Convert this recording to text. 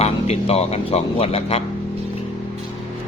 ปังติดต่อกัน2 งวดแล้วครับ